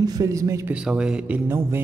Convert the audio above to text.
Infelizmente, pessoal, ele não vem.